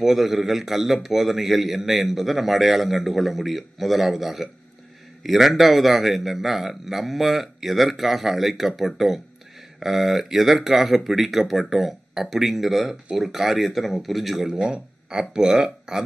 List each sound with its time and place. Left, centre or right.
0.0 s a man's voice: centre
14.6 s speech: centre